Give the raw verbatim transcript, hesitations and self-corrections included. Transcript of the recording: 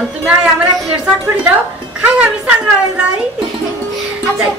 তুমি আয় আমার এক প্লেট চটপটি দাও, খাই আমি চাঙ্গা হয়ে যাই। আচ্ছা।